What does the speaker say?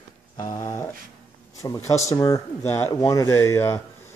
From a customer that wanted a